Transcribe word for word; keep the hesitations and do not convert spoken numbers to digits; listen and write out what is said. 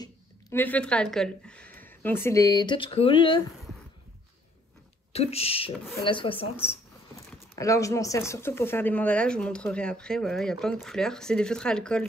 Mes feutres à alcool. Donc c'est des Touch Cool. Touch, il y en a soixante. Alors je m'en sers surtout pour faire des mandalas, je vous montrerai après. Voilà, il y a plein de couleurs. C'est des feutres à alcool.